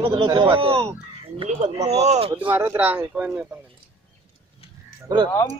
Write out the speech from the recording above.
సరిపోద్ది. వద్దు మారుద్దురా, ఎక్కువైంది.